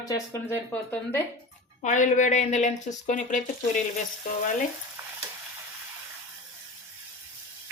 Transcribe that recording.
చేసుకుని సరిపోతుంది. ఆయిల్ వేడైంది లేని చూసుకొని ఇప్పుడైతే పూరీలు వేసుకోవాలి.